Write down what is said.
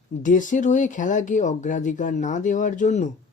দেশের হয়ে খেলাকে অগ্রাধিকার না দেওয়ার জন্য।